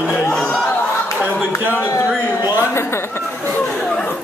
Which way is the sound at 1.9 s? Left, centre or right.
Left.